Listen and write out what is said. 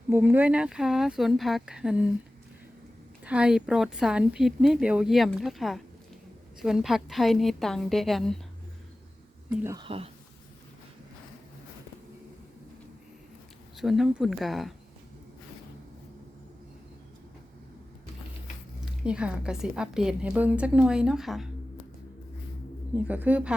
บุ๋มด้วยนะคะ สวนผักหันไทยปลอดสารพิษในเบลเยียมเด้อค่ะ สวนผักไทยในต่างแดน นี่แหละค่ะ ส่วนทั้งฝุ่นกา นี่ค่ะกสิอัปเดตให้เบิ่งจักหน่อยเนาะค่ะ นี่ก็คือผัก